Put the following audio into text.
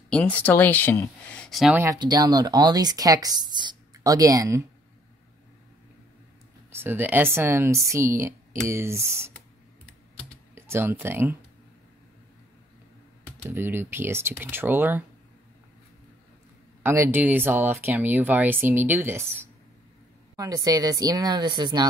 Installation. So now we have to download all these kexts again. So the SMC is its own thing. The Voodoo PS2 controller. I'm going to do these all off camera. You've already seen me do this. I wanted to say this, even though this is not